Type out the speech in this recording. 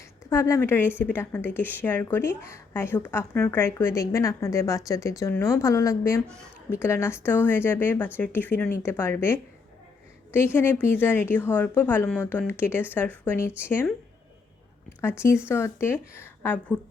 তো ভাবলাম এটা রেসিপিটা আপনাদেরকে শেয়ার করি। I hope আপনারাও ট্রাই করে দেখবেন, আপনাদের বাচ্চাদের জন্য ভালো লাগবে। বিকালে নাস্তাও হয়ে যাবে, বাচ্চারা টিফিনও নিতে পারবে। তো এখানে পিৎজা রেডি হওয়ার পর ভালো মতন কেটে সার্ভ করে নিচ্ছে। আর চিজ দেওয়াতে আর ভুট্টা।